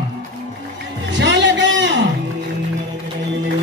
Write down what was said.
ሻለቃ።